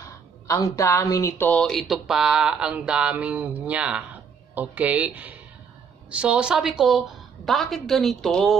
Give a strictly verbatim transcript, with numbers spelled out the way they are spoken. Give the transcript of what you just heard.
Ang dami nito, ito pa, ang dami niya. Okay? So, sabi ko, bakit ganito?